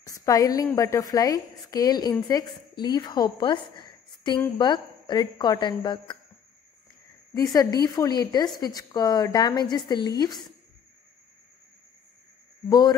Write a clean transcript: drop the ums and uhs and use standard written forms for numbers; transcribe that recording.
Spiraling butterfly, scale insects, leaf hoppers, stink bug, red cotton bug. These are defoliators which damages the leaves.